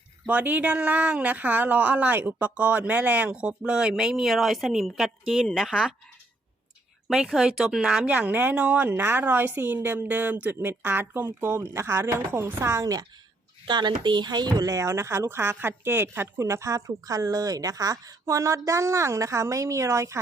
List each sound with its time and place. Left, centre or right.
0.3 s speech: right; by 5.9 s centre
7.1 s speech: centre
8.0 s a woman's voice: centre; by 12.9 s right
13.7 s speech: right